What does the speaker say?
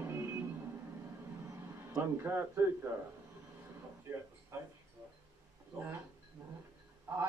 One car, two car. Not here at this stage. No.